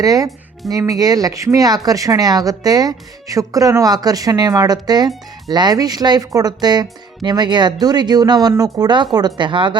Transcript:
ನಿಮಗೆ ಲಕ್ಷ್ಮಿ ಆಕರ್ಷಣೆ ಆಗುತ್ತೆ, ಶುಕ್ರನು ಆಕರ್ಷಣೆ ಮಾಡುತ್ತೆ, ಲ್ಯಾವಿಶ್ ಲೈಫ್ ಕೊಡುತ್ತೆ, ನಿಮಗೆ ಅದ್ಧೂರಿ ಜೀವನವನ್ನು ಕೂಡ ಕೊಡುತ್ತೆ.